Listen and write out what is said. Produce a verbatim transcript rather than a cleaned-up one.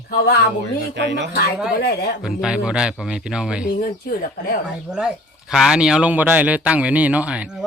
เขาว่าบ่มีคนมาขายก็บ่ได้แล้ว เพิ่นไปบ่ได้พ่อแม่พี่น้องเอ้ย มีเงินชื่อแล้วก็แล้ว ไปบ่ได้ ขานี่เอาลงบ่ได้เลยตั้งไว้นี่เนาะอ้าย